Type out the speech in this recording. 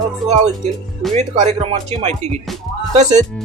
येथील विविध कार्यक्रमांची माहिती घेतली. तसेच.